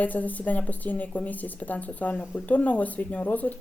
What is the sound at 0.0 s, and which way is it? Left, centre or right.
Speech, left.